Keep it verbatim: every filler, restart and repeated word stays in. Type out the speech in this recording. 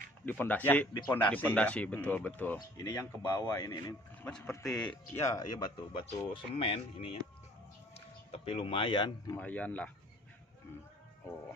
Di pondasi. Ya, di pondasi. Di pondasi, ya. Betul, hmm. Betul. Ini yang ke bawah ini ini cuma seperti ya ya batu batu semen ini ya. Tapi lumayan. Lumayan lah. Hmm. Oh.